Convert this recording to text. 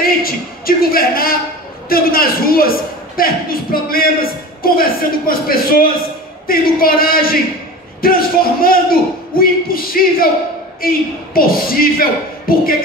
De governar, estando nas ruas, perto dos problemas, conversando com as pessoas, tendo coragem, transformando o impossível em possível, porque